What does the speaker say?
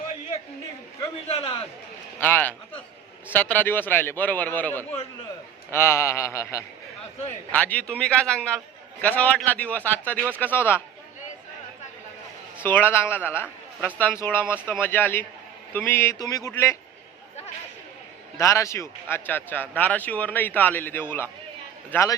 एक कमी झाला आज. हा, 17 दिवस राहिले. बरोबर. मोडलं. हा हा हा हा हा असं आहे. आजी, तुम्ही काय सांगणार? कसा वाटला दिवस? आजचा दिवस कसा होता? सोहळा चांगला झाला, प्रस्थान सोहळा, मस्त मजा आली. तुम्ही कुठले? धाराशिव. अच्छा, धाराशिववरनं इथं आलेले देहूला. झालं.